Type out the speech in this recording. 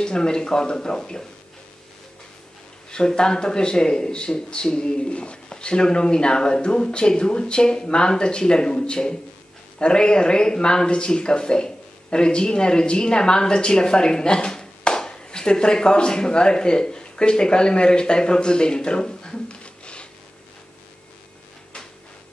Non mi ricordo proprio. Soltanto che se lo nominava: Duce, Duce, mandaci la luce, Re, Re, mandaci il caffè, Regina, Regina, mandaci la farina. Queste tre cose, guarda che queste qua le mi restai proprio dentro.